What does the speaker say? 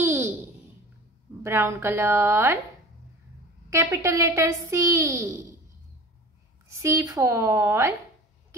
Brown color, capital letter C. C for.